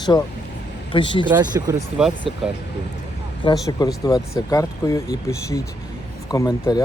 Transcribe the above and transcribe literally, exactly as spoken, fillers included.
Що пишіть, Краще користуватися карткою. Краще користуватися карткою і пишіть в коментарях.